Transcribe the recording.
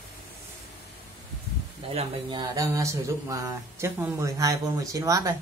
Đây là mình đang sử dụng chiếc 12V 19W đây.